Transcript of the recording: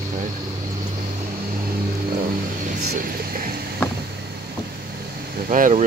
Okay. Let's see. If I had a real